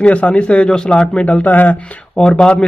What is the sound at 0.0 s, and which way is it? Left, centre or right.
Speech, left.